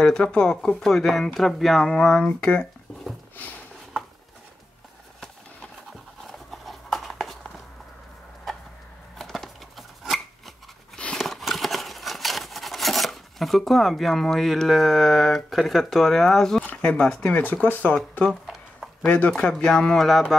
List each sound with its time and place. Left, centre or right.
0.0 s speech: centre
2.2 s speech: left
6.2 s a sound: centre
9.2 s a sound: centre
11.1 s rub: centre
17.4 s speech: left
19.0 s speech: left
19.4 s speech: centre